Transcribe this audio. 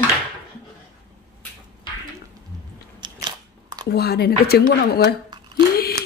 Wow, đây là cái trứng của nó mọi người.